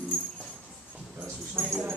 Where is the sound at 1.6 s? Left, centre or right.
Right.